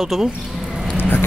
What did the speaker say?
Autobús.